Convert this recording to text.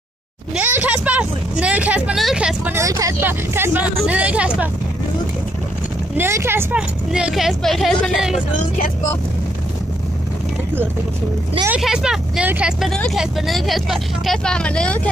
Ned, Kasper! Ned, Kasper, ned, Kasper, ned, Kasper, Kasper, ned, Kasper. Ned, Kasper, ned, Kasper, Kasper, ned, Ned, Kasper. Ned, Kasper, ned, Kasper, ned, Kasper, ned, Kasper, Kasper, ned, Kasper.